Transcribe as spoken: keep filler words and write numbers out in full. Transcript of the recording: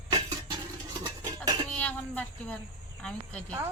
আর তুমি এখন বাটতে পারো, আমি কেটে।